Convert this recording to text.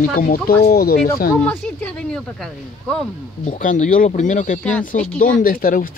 Y como todos los años. ¿Cómo así te has venido para acá? ¿Cómo? Buscando, yo lo primero que pienso, ¿dónde estará usted?